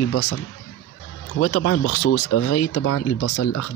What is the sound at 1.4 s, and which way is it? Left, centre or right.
Speech, left.